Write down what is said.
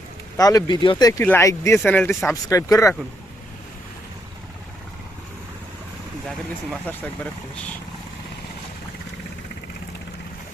তাহলে ভিডিওতে একটি লাইক দিয়ে চ্যানেলটি সাবস্ক্রাইব করে রাখুন। জাকের কিছু মাছ আসছে একবারে ফ্রেশ।